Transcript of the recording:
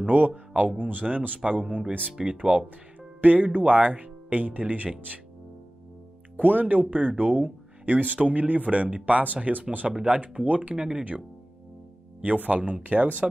Há alguns anos para o mundo espiritual. Perdoar é inteligente. Quando eu perdoo, eu estou me livrando e passo a responsabilidade para o outro que me agrediu. E eu falo, não quero saber.